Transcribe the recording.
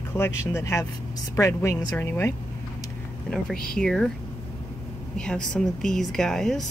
Collection that have spread wings or anyway. And over here we have some of these guys.